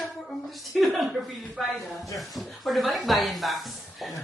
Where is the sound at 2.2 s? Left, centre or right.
Centre.